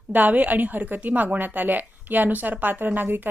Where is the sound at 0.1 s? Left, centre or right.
Right.